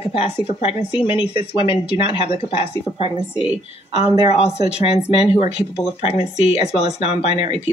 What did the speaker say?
Capacity for pregnancy. Many cis women do not have the capacity for pregnancy. There are also trans men who are capable of pregnancy, as well as non-binary people.